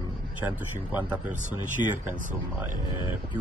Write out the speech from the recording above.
150 persone circa, insomma, più.